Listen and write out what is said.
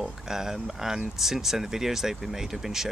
And since then the videos they've been made have been shown.